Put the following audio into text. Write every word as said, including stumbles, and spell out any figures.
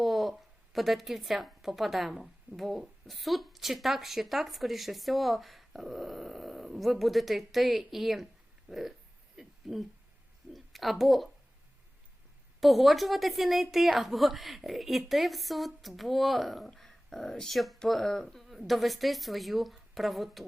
Податківця попадемо. Бо суд чи так, чи так, скоріше всього, ви будете йти і або погоджуватися не йти, або йти в суд, бо щоб довести свою правоту.